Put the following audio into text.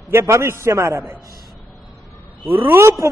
જે ભવિષ્યમાં રમે છે. રૂપ.